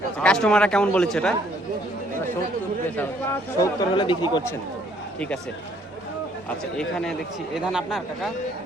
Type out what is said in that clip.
কাস্টমাররা কেমন বলেছে এটা? 70 হলে বিক্রি করছেন, ঠিক আছে। আচ্ছা, এখানে দেখছি এই ধান আপনার কাকা?